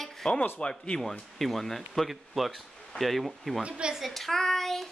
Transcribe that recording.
Almost wiped. He won. He won that. Look at Lux. Yeah, he won. It was a tie.